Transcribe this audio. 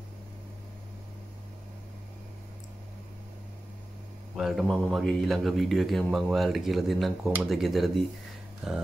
ඔයාලට මම මගේ ඊළඟ වීඩියෝ එකෙන් මම ඔයාලට කියලා දෙන්නම් කොහොමද ගෙදරදී.